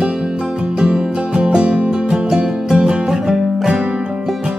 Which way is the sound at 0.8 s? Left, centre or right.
Right.